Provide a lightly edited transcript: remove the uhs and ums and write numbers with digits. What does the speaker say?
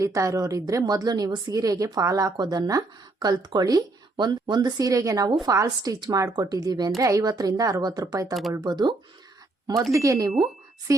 ಕಲಿತಾ ಇರೋರಿದ್ರೆ ಮೊದಲು ನೀವು ಸೀರೆಗೆ ಫಾಲ್ ಹಾಕೋದನ್ನು ಕಲ್ತ್ಕೊಳ್ಳಿ. ಒಂದು ಸೀರೆಗೆ ನಾವು ಫಾಲ್ ಸ್ಟಿಚ್ ಮಾಡಿಕೊಟ್ಟಿದ್ದೀವಿ ಅಂದರೆ 50ರಿಂದ 60 ರೂಪಾಯಿ ತಗೊಳ್ಬೋದು. ಮೊದಲಿಗೆ ನೀವು.